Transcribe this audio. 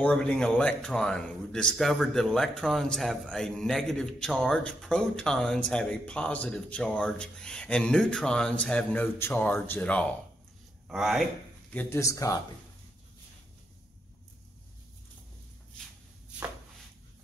Orbiting electron. We discovered that electrons have a negative charge, protons have a positive charge, and neutrons have no charge at all. All right, get this copy.